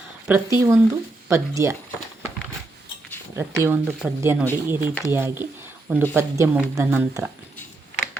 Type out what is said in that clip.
ಪ್ರತಿಯೊಂದು ಪದ್ಯ ನೋಡಿ, ಈ ರೀತಿಯಾಗಿ ಒಂದು ಪದ್ಯ ಮುಗಿದ ನಂತರ.